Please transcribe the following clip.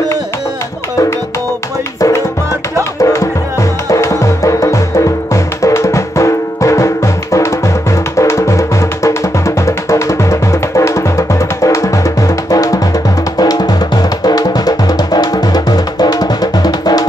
اوئے جدوں پیسے وٹ۔